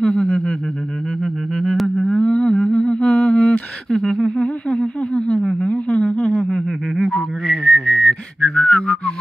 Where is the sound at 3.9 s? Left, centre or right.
Centre.